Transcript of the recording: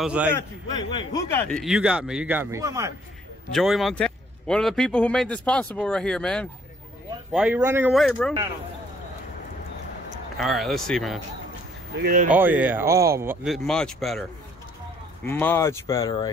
Was like, Wait, wait, who got you? You got me. You got me. Who am I? Joey Montana. One of the people who made this possible right here, man. Why are you running away, bro? All right, let's see, man. Look at that. Oh yeah. Oh, much better. Much better right.